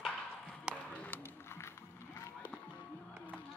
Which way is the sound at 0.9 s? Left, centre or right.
Left.